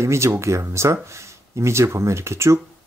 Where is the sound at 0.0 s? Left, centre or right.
Right.